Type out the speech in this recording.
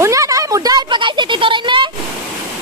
Unya na mo dive pa kay si Tito Rene.